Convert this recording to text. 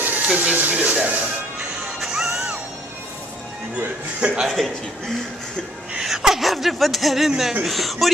Since there's a video camera. You would. I hate you. I have to put that in there. What